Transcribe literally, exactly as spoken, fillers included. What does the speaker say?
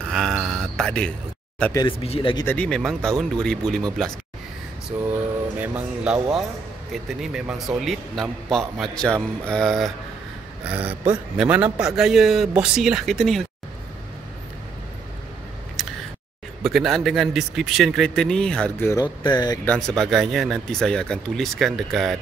Ha, tak ada. Tapi ada sebiji lagi tadi memang tahun dua ribu lima belas. So memang lawa kereta ni, memang solid, nampak macam uh, uh, apa? Memang nampak gaya bossy lah kereta ni. Berkenaan dengan description kereta ni, harga road tax dan sebagainya, nanti saya akan tuliskan dekat.